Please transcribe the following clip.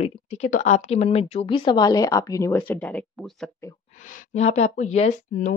Reading, ठीक है। तो आपके मन में जो भी सवाल है आप यूनिवर्स से डायरेक्ट पूछ सकते हो। यहाँ पे आपको येस, नो।